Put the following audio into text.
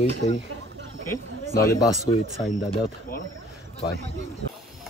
Aí. O quê? Nollie bar 8 saindo da Delta. Bora. Vai.